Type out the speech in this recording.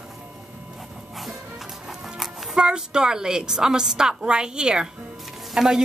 First Darlex. I'm gonna stop right here. I'm gonna